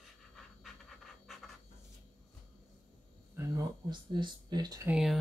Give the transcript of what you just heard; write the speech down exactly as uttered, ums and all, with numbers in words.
And what was this bit here?